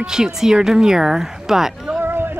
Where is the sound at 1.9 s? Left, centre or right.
Right.